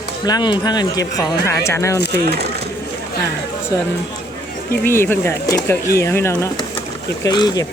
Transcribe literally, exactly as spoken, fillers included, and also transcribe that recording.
ลั่งพากันเก็บของค่ะอาจารย์นักดนตรี อ่า ส่วน พี่ๆเพิ่งจะเก็บเก้าอี้นะพี่น้องเนาะเก็บเก้าอี้เก็บ